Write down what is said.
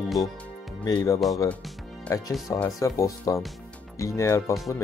Qulluq, meyvə bağı, əkin sahəsi və bostan, iynəyarpaqlı.